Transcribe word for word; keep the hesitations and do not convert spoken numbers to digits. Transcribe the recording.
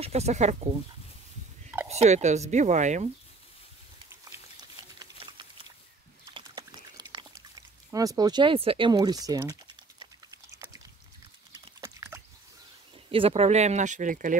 Ложка сахарку. Все это взбиваем. У нас получается эмульсия. И заправляем наш великолепный.